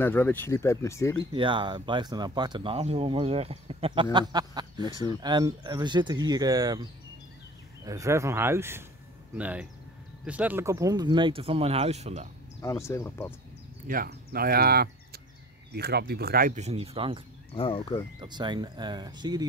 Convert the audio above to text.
Het Rabbit Chili Pepper Mysterie. Ja, het blijft een aparte naam, zullen we maar zeggen. Ja, niks doen. En we zitten hier ver van huis. Nee, het is letterlijk op 100 meter van mijn huis vandaan. Aan het zebrapad. Ja, nou ja, die grap die begrijpen ze niet, Frank. Ah, oké. Dat zijn, zie je die